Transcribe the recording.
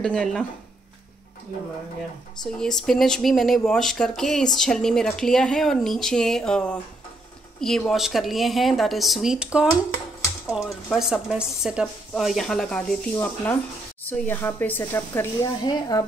எல்லாம்। सो ये स्पिनच भी मैंने वॉश करके इस छलनी में रख लिया है और नीचे ये वॉश कर लिए हैं, that is sweet corn. और बस अब मैं सेटअप यहाँ लगा देती हूँ अपना। सो यहाँ पे सेटअप कर लिया है। अब।